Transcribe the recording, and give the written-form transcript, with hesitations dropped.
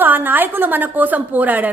ఆ నాయకులు మన కోసం పోరాడారు.